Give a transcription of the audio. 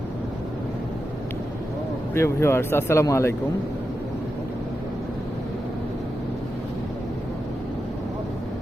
প্রিয় ভিউয়ার্স, আসসালামু আলাইকুম।